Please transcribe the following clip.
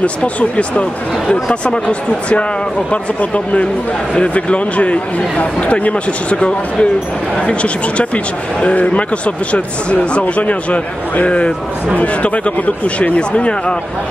Sposób. Jest to ta sama konstrukcja o bardzo podobnym wyglądzie i tutaj nie ma się czego w większości przyczepić. Microsoft wyszedł z założenia, że hitowego produktu się nie zmienia, a